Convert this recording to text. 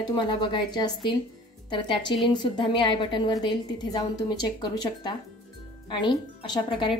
तुम्हाला बघायचे असतील तर त्याची लिंकसुद्धा मी आय बटनवर देईल, तिथे जाऊन तुम्ही चेक करू शकता. आणि अशा प्रकारे.